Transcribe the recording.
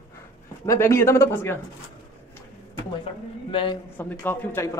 मैं बैग लिया था, मैं तो फंस गया। Oh my God, मैं सामने काफ़ी ऊंचाई पर।